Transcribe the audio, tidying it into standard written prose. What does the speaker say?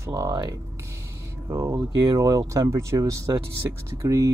Like, oh, the gear oil temperature was 36 degrees.